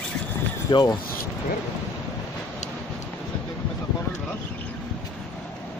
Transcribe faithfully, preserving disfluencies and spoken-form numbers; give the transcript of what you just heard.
Yo. Verga. Yo sentía que me zafaba el brazo.